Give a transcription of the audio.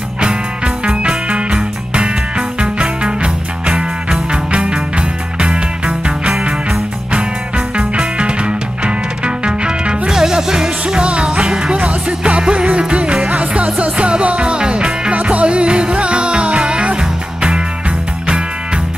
Время пришло бросить попытки остаться собой, на то игра.